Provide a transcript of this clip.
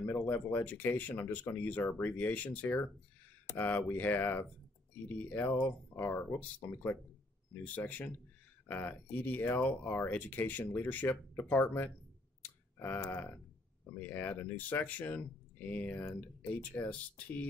Middle Level Education. I'm just going to use our abbreviations here. We have EDL, our, whoops, let me click new section. EDL, our Education Leadership Department. Let me add a new section, and HST.